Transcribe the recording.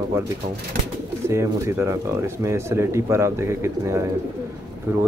पर दिखाऊं, सेम उसी तरह का। और इसमें स्लेटी पर आप देखें कितने आए हैं। फिर।